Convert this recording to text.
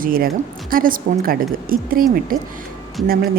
ജീരകം, അര സ്പൂൺ കടുക്, ഇത്രയും ഇട്ട് നമ്മൾ.